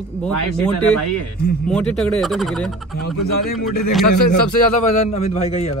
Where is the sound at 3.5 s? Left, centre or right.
Left.